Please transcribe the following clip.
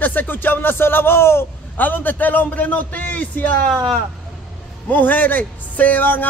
Se escucha una sola voz. ¿A dónde está el hombre noticia? Mujeres se van a